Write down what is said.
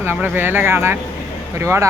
നമ്മുടെ വേല കാണാൻ ഒരുപാട്.